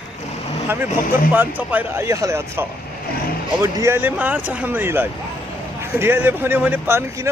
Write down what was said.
हामी भर्खर पान चपाएर आइहालेको छ। अब डिआईले मार्छ हामीलाई। डिआईले भन्यो भने पान किन।